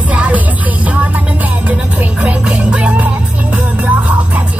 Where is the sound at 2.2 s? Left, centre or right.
Right.